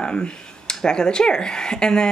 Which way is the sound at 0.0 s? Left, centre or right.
Centre.